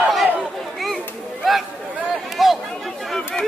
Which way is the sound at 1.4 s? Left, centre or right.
Centre.